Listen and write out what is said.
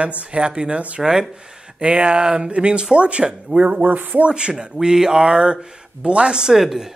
Happiness, right? And it means fortune. We're fortunate. We are blessed.